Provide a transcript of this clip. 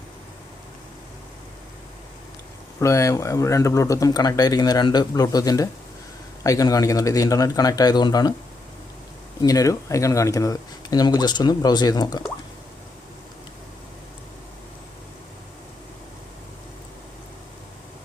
രണ്ട് ബ്ലൂടൂത്തും കണക്ട് ആയിരിക്കുന്ന രണ്ട് ബ്ലൂടൂത്തിന്റെ ഐക്കൺ കാണിക്കുന്നുണ്ട്. ഇത് ഇന്റർനെറ്റ് കണക്ട് ആയതുകൊണ്ടാണ് ഇങ്ങനെയൊരു ഐക്കൺ കാണിക്കുന്നത്. ഇനി നമുക്ക് ജസ്റ്റ് ഒന്ന് ബ്രൗസ് ചെയ്ത് നോക്കാം.